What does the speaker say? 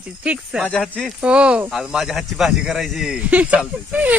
Fix. माझ्या हातची? हो. आज माझ्या हातची भाजी करायची. चालतंय.